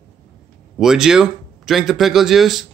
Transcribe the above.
Would you drink the pickle juice?